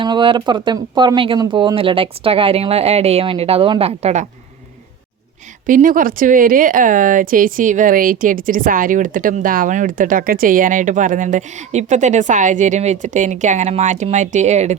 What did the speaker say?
നമ്മൾ വേറെ പുറമേക്കൊന്നും പോകുന്നില്ല എക്സ്ട്രാ കാര്യങ്ങൾ ആഡ് ചെയ്യാൻ വേണ്ടിയിട്ട്, അതുകൊണ്ടാട്ടടാ. പിന്നെ കുറച്ച് പേര് ചേച്ചി വെറൈറ്റി അടിച്ചിട്ട് സാരി ഉടുത്തിട്ടും ധാവണി ഉടുത്തിട്ടും ഒക്കെ ചെയ്യാനായിട്ട് പറയുന്നുണ്ട്. ഇപ്പോഴത്തെ സാഹചര്യം വെച്ചിട്ട് എനിക്ക് അങ്ങനെ മാറ്റി മാറ്റി.